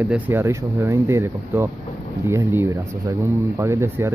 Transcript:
De cigarrillos de 20 le costó 10 libras, o sea que un paquete de cigarrillos.